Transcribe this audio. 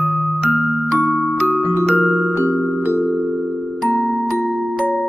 (no speech)